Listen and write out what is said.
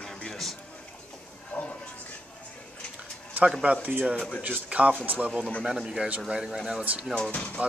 Going to beat us. Talk about the just the confidence level and the momentum you guys are riding right now. It's, you know,